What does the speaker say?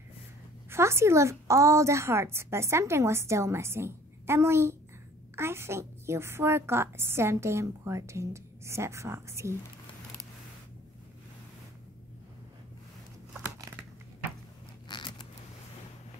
Foxy loved all the hearts, but something was still missing. "Emily, I think you forgot something important," said Foxy.